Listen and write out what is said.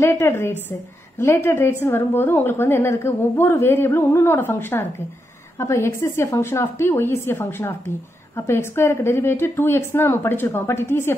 Related rates. Related ரேட்ஸ்னு வரும்போது உங்களுக்கு வந்து என்ன இருக்குது? ஒவ்வொரு வேரியபிளும் இன்னொன்னோட ஃபங்க்ஷனாக இருக்குது. அப்போ x is a function of t, y is a function of t. அப்போ எக்ஸ் ஸ்கொயருக்கு டெரிவேட்டிவ் டூ எக்ஸ்னா நம்ம படிச்சிருக்கோம். But it is a